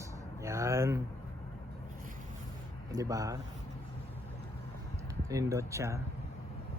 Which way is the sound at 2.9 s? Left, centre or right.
Centre.